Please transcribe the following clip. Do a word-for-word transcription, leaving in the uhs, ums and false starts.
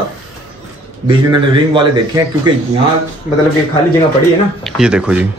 बीच में मैंने रिंग वाले देखे हैं, क्योंकि यहाँ मतलब कि खाली जगह पड़ी है ना। ये देखो जी।